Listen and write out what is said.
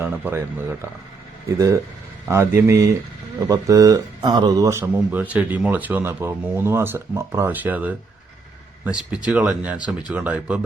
ആണ് പറയുന്നത് കേട്ടോ. ഇത് ആദ്യം ഈ 10-60 വർഷം മുമ്പ് ചെടി മുളച്ചു വന്നപ്പോൾ 3 മാസം പ്രാവശ്യം അത് നശിപ്പിച്ച് കളഞ്ഞാൻ ശ്രമിച്ചു കണ്ട. ഇപ്പോൾ.